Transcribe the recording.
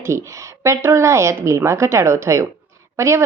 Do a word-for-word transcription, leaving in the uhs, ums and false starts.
પેટ્રોલના આયાત બિલમાં ઘટાડો થયો. પર્યાવરણ.